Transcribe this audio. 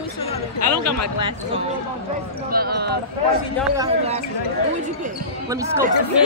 I don't got my glasses on. But She don't got her glasses on. Who would you pick? Let me scope the